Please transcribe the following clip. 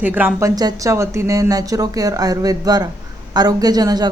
ग्रामपंचायतच्या वतीने नॅचरो केअर आयुर्वेदद्वारा आरोग्य जनजागृती.